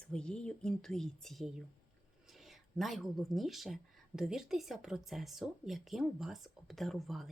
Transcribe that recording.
Своєю інтуїцією. Найголовніше – довіртеся процесу, яким вас обдарували.